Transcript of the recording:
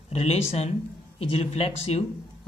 Relation is reflexive.